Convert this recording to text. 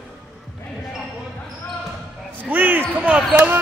Squeeze, come on, fellas.